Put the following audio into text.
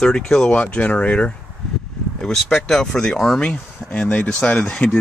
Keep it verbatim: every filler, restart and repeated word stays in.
thirty kilowatt generator. It was spec'd out for the Army, and they decided they did.